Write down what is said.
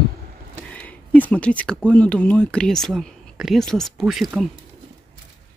И смотрите, какое надувное кресло. Кресло с пуфиком.